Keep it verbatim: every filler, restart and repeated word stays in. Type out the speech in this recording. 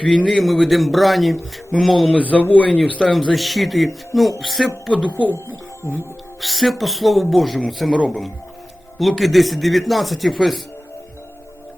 Війни, ми ведемо брані, ми молимось за воїнів, ставимо защити. Ну, все по духов, все по Слову Божому це ми робимо. Луки десять дев'ятнадцять, Ефес.